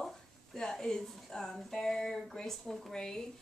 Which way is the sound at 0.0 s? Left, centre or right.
Centre.